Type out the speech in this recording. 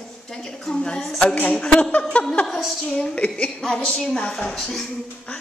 Don't get the Converse. Okay. Not costume. I had a shoe malfunction.